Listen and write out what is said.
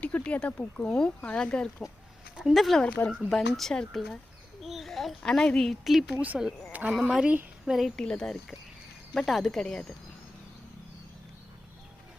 குட்டி குட்டியாக தான் பூக்கும், அழகாக இருக்கும். இந்த ஃப்ளவர் பாருங்க, பஞ்சாக இருக்குல்ல. ஆனால் இது இட்லி பூ சொல் அந்த மாதிரி வெரைட்டியில் தான் இருக்குது. பட் அது கிடையாது.